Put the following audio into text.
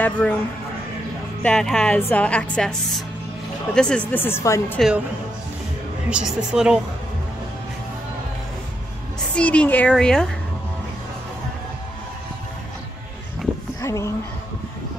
Bedroom that has access. But this is fun too. There's just this little seating area. I mean,